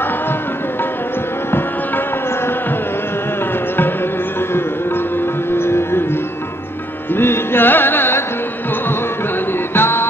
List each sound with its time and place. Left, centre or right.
5.5 s music: left
7.2 s music: left
9.5 s music: left